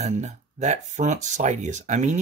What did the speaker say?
that front sight is. I mean,